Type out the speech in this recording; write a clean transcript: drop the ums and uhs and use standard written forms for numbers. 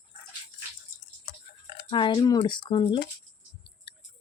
Oil 3 స్పూన్లు.